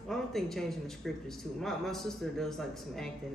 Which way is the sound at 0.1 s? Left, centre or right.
Centre.